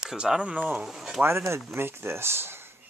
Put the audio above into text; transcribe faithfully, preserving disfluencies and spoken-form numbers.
'Cause I don't know, why did I make this?